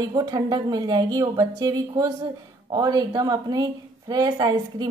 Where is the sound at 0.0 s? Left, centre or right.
Centre.